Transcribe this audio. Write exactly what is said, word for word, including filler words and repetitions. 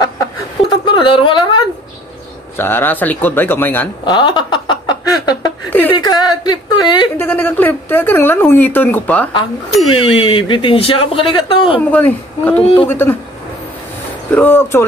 Putat na, darwa lang ran. Sara sa likod bay, gamay ngan. Ah. Hindi ka clip to eh. Hindi ka naka-clip. Kaya kanang lan hungiton ko pa. Agi, bitin siya ka magaling ka to. Amo gani. Katunto kita na. Pero actually,